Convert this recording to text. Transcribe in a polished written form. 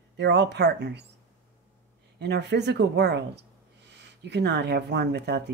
They're all partners. In our physical world, you cannot have one without the